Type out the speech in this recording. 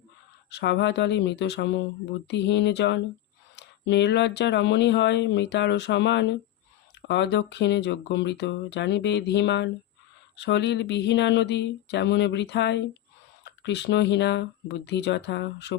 সভাতলে মৃত সম বুদ্ধিহীন জন। নির্লজ্জা রমণী হয় মৃতারও সমান, অদক্ষিণে যোগ্য মৃত জানিবে ধীমান। সলিল বিহীনা নদী যেমন বৃথায়, কৃষ্ণহীনা বুদ্ধি যথা।